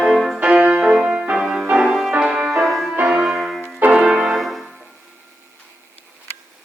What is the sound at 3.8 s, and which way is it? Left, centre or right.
Piano, right.